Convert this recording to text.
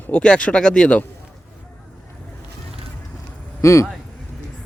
ওকে 100 টাকা দিয়ে দাও। হুম।